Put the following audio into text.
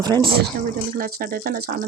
Friends. చేసిన video మీకు నచ్చినట్టయితే నా ఛానల్.